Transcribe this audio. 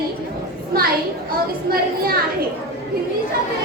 Smile अविस्मरणीय आहे. हिंदीच्या.